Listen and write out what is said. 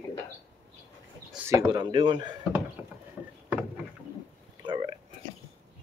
You can see what I'm doing. All right.